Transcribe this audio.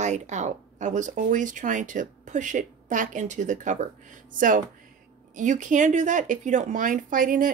Out. I was always trying to push it back into the cover. So you can do that if you don't mind fighting it.